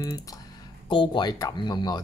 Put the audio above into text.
高貴感咁啊。